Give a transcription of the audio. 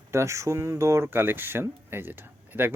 একটা সুন্দর কালেকশন, এই যেটা, এটা একদম।